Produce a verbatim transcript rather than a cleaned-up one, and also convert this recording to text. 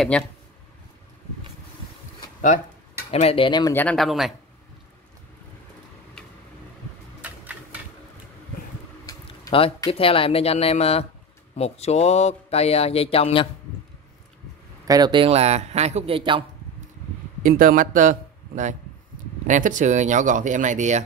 Nha. Rồi em này để anh em mình giá năm trăm luôn này. Rồi tiếp theo là em lên cho anh em một số cây dây trong nha. Cây đầu tiên là hai khúc dây trong Intermaster. Đây, anh em thích sự nhỏ gọn thì em này thì.